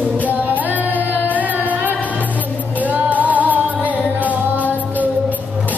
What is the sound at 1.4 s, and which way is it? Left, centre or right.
Music, right.